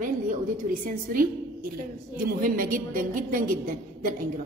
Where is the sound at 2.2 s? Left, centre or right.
Right.